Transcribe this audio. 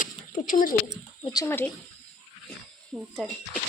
ಪುಚ್ಚುಮರಿ ಪುಚ್ಚುಮರಿ. ತಡಿ.